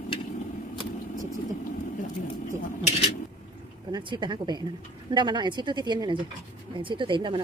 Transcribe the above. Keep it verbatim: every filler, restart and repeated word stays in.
Có nó chip taกูแบะนะđâu mà nó em chip tôi tiền này là gì em chip tôi tiền đâu mà.